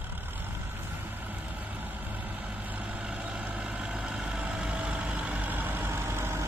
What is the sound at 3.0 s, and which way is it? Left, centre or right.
Vehicle, right.